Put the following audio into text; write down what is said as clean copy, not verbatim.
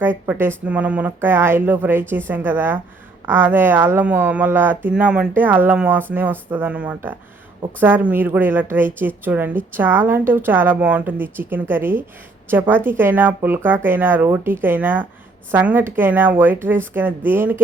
పట్టేస్తుంది. మనం మునక్కాయ ఆయిల్లో ఫ్రై చేసాం కదా, అదే అల్లము మళ్ళీ తిన్నామంటే అల్లం వాసనే వస్తుంది అనమాట. ఒకసారి మీరు కూడా ఇలా ట్రై చేసి చూడండి. చాలా అంటే చాలా బాగుంటుంది చికెన్ కర్రీ. చపాతీకైనా, పుల్కాకైనా, రోటీకైనా, సంగటికైనా, వైట్ రైస్కైనా, దేనికైనా.